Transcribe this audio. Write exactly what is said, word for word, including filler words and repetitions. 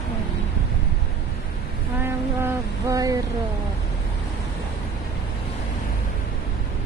I love Viral.